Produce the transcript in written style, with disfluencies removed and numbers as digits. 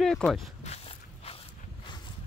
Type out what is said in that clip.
Якось.